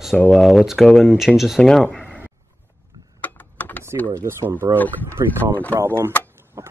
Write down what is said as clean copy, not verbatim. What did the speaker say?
So let's go and change this thing out. You can see where this one broke. Pretty common problem. I'll